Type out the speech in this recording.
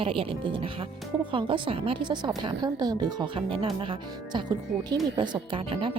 ละเอียดอื่นๆนะคะ ผู้ปกครองก็สามารถที่จะสอบถามเพิ่มเติมหรือขอคำแนะนำนะคะ จากคุณครูที่มีประสบการณ์ทางด้าน